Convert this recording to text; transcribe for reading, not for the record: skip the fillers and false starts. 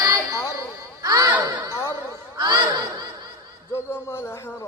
আর আর। জজমালা।